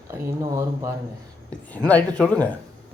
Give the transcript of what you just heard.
இன்னும் வரும் பாருங்கள். என்ன ஐட்டம் சொல்லுங்கள்.